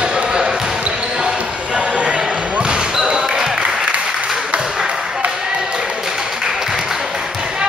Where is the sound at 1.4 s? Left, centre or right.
Right.